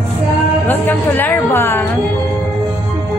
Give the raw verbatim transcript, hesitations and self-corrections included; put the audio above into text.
Welcome to Larva.